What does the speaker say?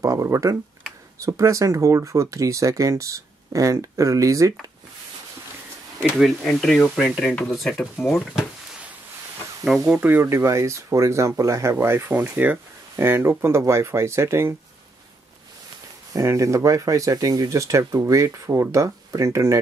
Power button. So press and hold for 3 seconds and release it. It will enter your printer into the setup mode. Now go to your device. For example, I have iPhone here, and open the Wi-Fi setting. And in the Wi-Fi setting, you just have to wait for the printer